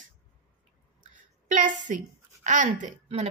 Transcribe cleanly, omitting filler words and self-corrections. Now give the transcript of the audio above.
plus c, అంతే. మన.